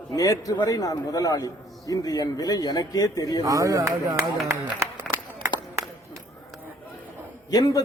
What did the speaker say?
நேற்று வரை நான் முதலாளி, இன்று என் விலை எனக்கே தெரியவில்லை. என்பது.